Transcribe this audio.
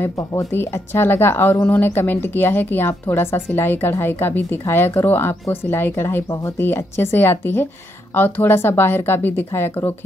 बहुत ही अच्छा लगा। और उन्होंने कमेंट किया है कि आप थोड़ा सा सिलाई कढ़ाई का भी दिखाया करो, आपको सिलाई कढ़ाई बहुत ही अच्छे से आती है और थोड़ा सा बाहर का भी दिखाया करो।